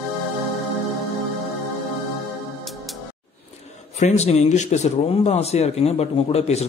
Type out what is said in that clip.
Friends, நீங்கள் English பேச ரொம்ப ஆசையாக இருக்கீங்க, பட் உங்கள் கூட பேசுறது.